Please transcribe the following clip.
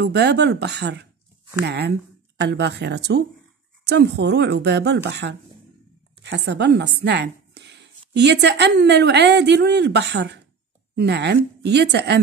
عباب البحر. نعم، الباخرة تمخر عباب البحر حسب النص. نعم. يتأمل عادل البحر. نعم، يتأمل.